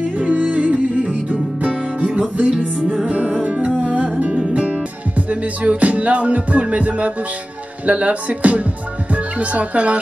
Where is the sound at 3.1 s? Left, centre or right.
Right.